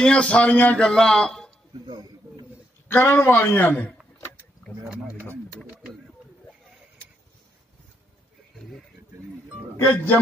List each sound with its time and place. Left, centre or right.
0.0 s a man's voice: centre
0.8 s a man's voice: centre
1.9 s a sound: right
2.9 s a man's voice: left
9.8 s a man's voice: left